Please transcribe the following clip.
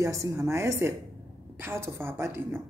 Wiase mu ha no ayɛ sɛ part of our body no.